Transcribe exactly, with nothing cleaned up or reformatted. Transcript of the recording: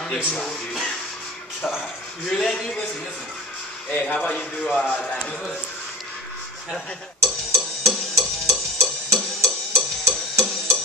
Dick slap, dude. God. You hear that, dude? Listen, listen. Hey, how about you do uh Dynamite? Listen, listen.